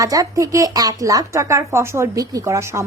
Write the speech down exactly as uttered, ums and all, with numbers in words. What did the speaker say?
হাজার থেকে এক লাখ টাকার ফসল বিক্রি করা সম্ভব।